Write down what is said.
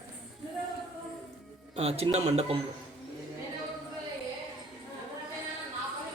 చిన్న మండపంలో.